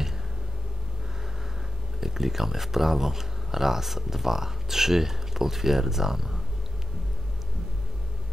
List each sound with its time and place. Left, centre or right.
2.0 s speech: centre